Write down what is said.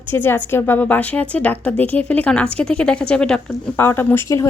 যে আজকে ওর বাবা বাসায় আছে, ডাক্তার দেখিয়ে ফেলি, কারণ আজকে থেকে দেখা যাবে ডাক্তার পাওয়াটা মুশকিল হয়ে।